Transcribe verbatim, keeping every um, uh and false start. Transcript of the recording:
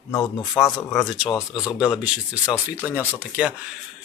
На одну фазу, в разі чогось розробили більшості все освітлення, все таке.